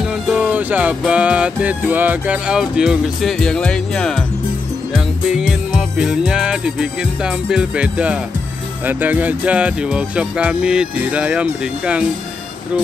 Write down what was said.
Untuk sahabat T2 Car Audio Gresik yang lainnya yang pingin mobilnya dibikin tampil beda, datang aja di workshop kami di Raya Bringkang.